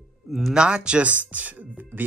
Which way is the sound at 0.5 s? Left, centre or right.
Centre.